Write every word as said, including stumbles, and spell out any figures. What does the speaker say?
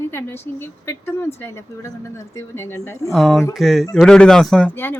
കണ്ടു, പക്ഷെ എനിക്ക് പെട്ടെന്ന് മനസ്സിലായില്ല. അപ്പൊ ഇവിടെ കൊണ്ട് നിർത്തിയപ്പോ ഞാൻ കണ്ടായിരുന്നു. ഓക്കെ, ഇവിടെ എവിടെ താമസം? ഞാൻ.